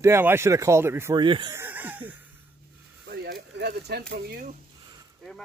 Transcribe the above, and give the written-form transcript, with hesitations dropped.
Damn, I should have called it before you. Buddy, I got the tent from you.